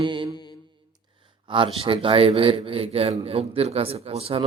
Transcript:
আর সে গায়েবের এ জ্ঞান লোকদের কাছে পৌঁছানোর।